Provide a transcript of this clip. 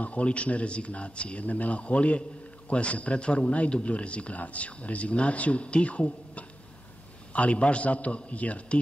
Melanholične rezignacije, jedne melanholije koja se pretvara u najdublju rezignaciju. Rezignaciju tihu, ali baš zato jer tiha.